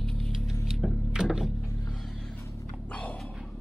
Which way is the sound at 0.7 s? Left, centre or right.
Centre.